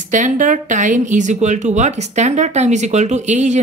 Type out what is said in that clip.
Standard time is equal to what? Standard time is equal to এই যে।